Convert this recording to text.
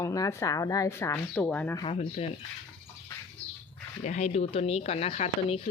ของน้าสาวได้สามตัวนะคะเพื่อนๆ เดี๋ยวให้ดูตัวนี้ก่อนนะคะ ตัวนี้คือ